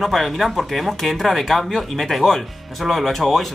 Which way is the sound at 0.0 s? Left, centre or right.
Centre.